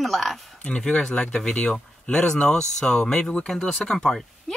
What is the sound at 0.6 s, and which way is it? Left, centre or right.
Speech, left.